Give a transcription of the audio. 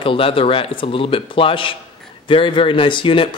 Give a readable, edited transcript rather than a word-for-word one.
A leatherette, it's a little bit plush. Very, very nice unit.